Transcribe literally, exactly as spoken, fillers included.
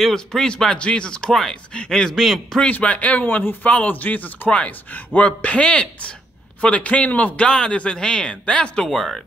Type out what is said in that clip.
It was preached by Jesus Christ, and it's being preached by everyone who follows Jesus Christ. Repent, for the kingdom of God is at hand. That's the word.